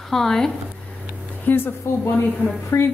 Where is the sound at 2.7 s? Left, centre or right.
Left.